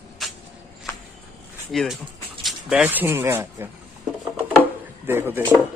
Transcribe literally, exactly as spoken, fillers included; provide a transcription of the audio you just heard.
ये देखो बैट छीनने आए हैं, देखो देखो।